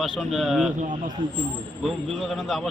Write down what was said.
আবাসন, বিবেকানন্দ আবাসন।